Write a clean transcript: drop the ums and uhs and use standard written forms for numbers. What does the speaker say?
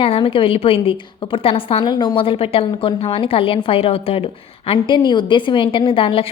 అనామిక వెళ్ళిపోయింది, ఇప్పుడు తన స్థానంలో నువ్వు మొదలు పెట్టాలనుకుంటున్నావని కళ్యాణ్ ఫైర్ అవుతాడు. అంటే నీ ఉద్దేశం ఏంటని ధనలక్ష్మి.